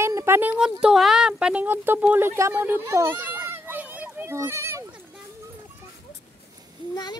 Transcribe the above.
Paningod to ha. Paningod to, bulig kamo dito. Oh.